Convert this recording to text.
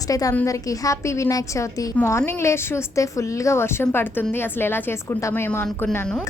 అయితే అందరికీ happy Vinayaka Chavithi. Morning లేచి చూస్తే ఫుల్గా వర్షం పడుతుంది. అసలు ఎలా చేసుకుంటామో ఏమో అనుకున్నాను.